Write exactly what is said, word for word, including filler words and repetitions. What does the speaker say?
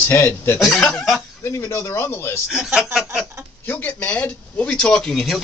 Head that they don't even, they don't even know they're on the list. He'll get mad. We'll be talking, and he'll